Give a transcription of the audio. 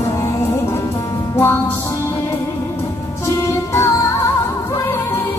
往事只能回。